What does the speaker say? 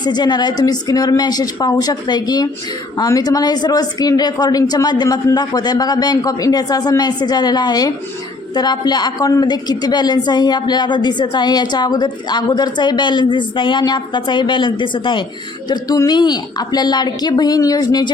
Message येणार आहे. तुम्ही स्क्रीनवर मेसेज पाहू शकताय की मी तुम्हाला हे सर्व स्क्रीन रेकॉर्डिंगच्या माध्यमातून दाखवत आहे. बघा, बँक ऑफ इंडियाचा असा मेसेज आलेला आहे. तर आपल्या अकाउंटमध्ये किती बॅलन्स आहे हे आपल्याला आता दिसत आहे. याच्या अगोदरचाही बॅलन्स दिसत आहे आणि आत्ताचाही बॅलन्स दिसत आहे. तर तुम्हीही आपल्या लाडकी बहीण योजनेचे.